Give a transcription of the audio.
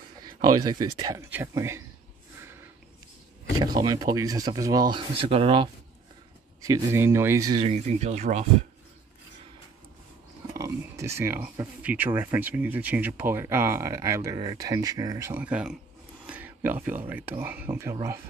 I always like to check all my pulleys and stuff as well. Once I got it off, see if there's any noises or anything feels rough. Just, you know, for future reference, we need to change a puller, idler or tensioner or something like that. We all feel alright though. Don't feel rough.